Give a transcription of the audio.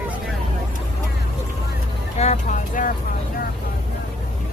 AirPods, AirPods, AirPods.